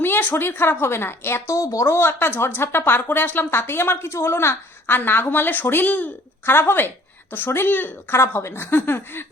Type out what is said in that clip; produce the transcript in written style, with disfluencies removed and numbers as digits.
ঘুমিয়ে শরীর খারাপ হবে না। এত বড় একটা ঝড়ঝাপটা পার করে আসলাম, তাতেই আমার কিছু হলো না, আর না ঘুমালে শরীর খারাপ হবে? তো শরীর খারাপ হবে না।